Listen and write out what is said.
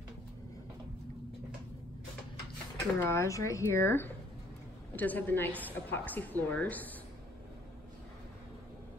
Garage right here. It does have the nice epoxy floors.